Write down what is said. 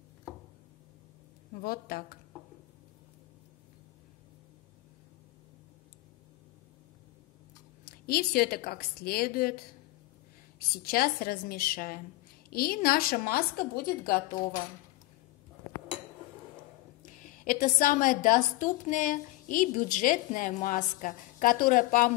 Вот так. И все это как следует сейчас размешаем. И наша маска будет готова. Это самая доступная и бюджетная маска, которая поможет.